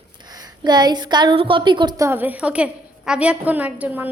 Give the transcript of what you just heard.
Guys, কারুর copy করতে হবে। ওকে, আবিয়াত কোন একজন মানুষ।